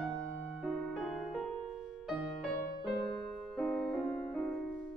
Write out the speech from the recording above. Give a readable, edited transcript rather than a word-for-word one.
(no speech)